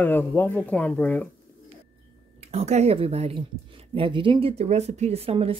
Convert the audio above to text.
Waffle cornbread. Okay, everybody. Now, if you didn't get the recipe to some of this